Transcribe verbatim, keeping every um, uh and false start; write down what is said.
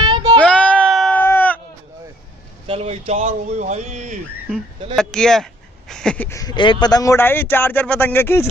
चल भाई चार हो गई भाई। चले। लकी है। एक पतंग उड़ाई, चार चार पतंगे खींच।